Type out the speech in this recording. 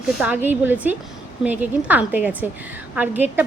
তো আগেই বলেছি মেয়েকে কিন্তু আনতে গেছে। আর গেটটা।